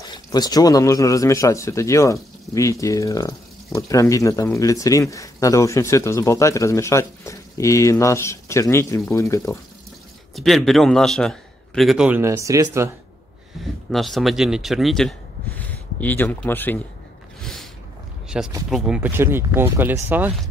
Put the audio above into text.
После чего нам нужно размешать все это дело. Видите, вот прям видно там глицерин. Надо, в общем, все это взболтать, размешать, и наш чернитель будет готов. Теперь берем наше приготовленное средство, наш самодельный чернитель, и идем к машине. Сейчас попробуем почернить пол колеса.